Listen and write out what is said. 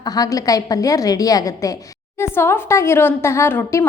ಹಾಗಲಕಾಯಿ ಪಲ್ಯ ರೆಡಿ ಆಗುತ್ತೆ. ಈಗ ಸಾಫ್ಟಾಗಿರುವಂತಹ ರೊಟ್ಟಿ.